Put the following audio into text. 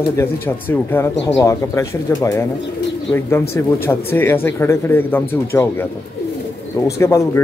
जैसे छत से उठा है ना, तो हवा का प्रेशर जब आया ना, तो एकदम से वो छत से ऐसे खड़े खड़े एकदम से ऊंचा हो गया था। तो उसके बाद वो गिर।